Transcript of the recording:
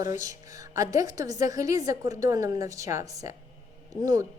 А дехто взагалі за кордоном навчався. Ну,